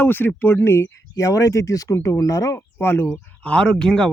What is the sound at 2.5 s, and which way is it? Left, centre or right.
Speech, left.